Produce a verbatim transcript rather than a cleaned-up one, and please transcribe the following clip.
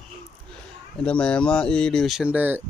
എന്റെ മേമ ഈ ഡിവിഷന്റെ.